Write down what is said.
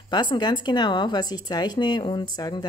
Passen ganz genau auf, was ich zeichne und sagen